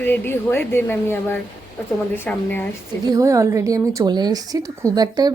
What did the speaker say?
Ready হয়ে দেন আমি আবার তোমাদের সামনে আসছি। রেডি হয়ে অলরেডি আমি চলে এসেছি। তো খুব একটা